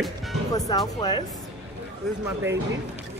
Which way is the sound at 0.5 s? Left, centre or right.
Centre.